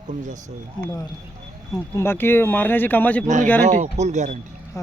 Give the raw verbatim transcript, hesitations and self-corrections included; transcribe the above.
कमी जास्त होईल. बरं, बाकी मारण्याची कामाची पूर्ण गॅरंटी? हो, फुल गॅरंटी.